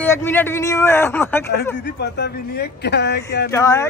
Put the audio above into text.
1 minute भी नहीं हुआ है। अरे दीदी पता भी नहीं है क्या है क्या नहीं। क्या है।